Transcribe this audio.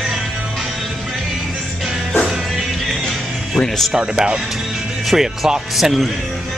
We're going to start about 3 o'clock, sending